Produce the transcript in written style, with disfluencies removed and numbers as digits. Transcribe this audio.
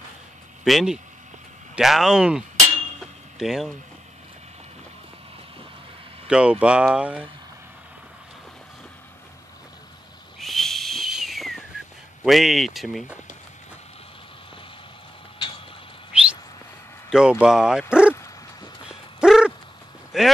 Bindi. Down. Down. Go by. Shh. Way to me. Go by. Brr. Brr.